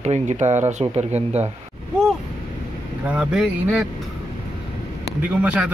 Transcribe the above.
Yung gitara, super ganda. Woo! Grabe, init. Hindi ko masyado.